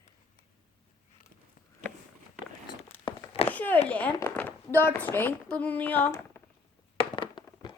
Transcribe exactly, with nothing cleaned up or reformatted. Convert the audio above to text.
Şöyle dört renk bulunuyor.